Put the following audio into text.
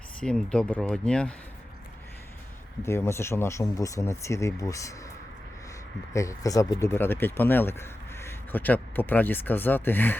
Всім доброго дня. Дивимося, що в нашому бусі на цілий бус. Як я казав, буду добирати 5 панелек. Хоча, по правді сказати,